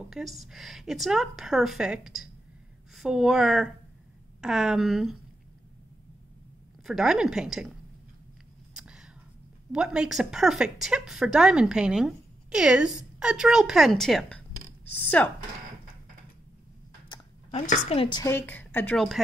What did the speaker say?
Focus. It's not perfect for diamond painting. What makes a perfect tip for diamond painting is a drill pen tip. So I'm just going to take a drill pen.